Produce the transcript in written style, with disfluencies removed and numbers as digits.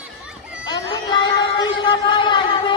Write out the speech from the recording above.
Ending line অব্দি সবাই আসবে।